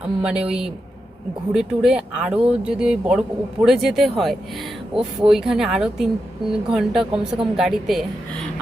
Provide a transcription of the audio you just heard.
মানে ওই ঘুরে টুরে আরও যদি ওই বরফ উপরে যেতে হয়, ওইখানে আরও 3 ঘন্টা কমসে কম গাড়িতে।